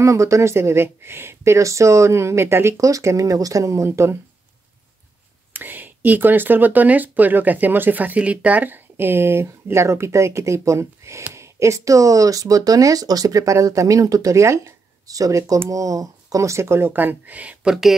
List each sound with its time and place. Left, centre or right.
0.0 s speech: right
2.8 s speech: right
5.5 s speech: right
15.0 s speech: right
16.9 s speech: right
17.6 s speech: centre